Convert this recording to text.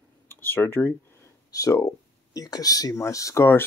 surgery. So you can see my scars.